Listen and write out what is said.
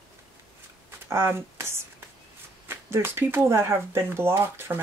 There's people that have been blocked from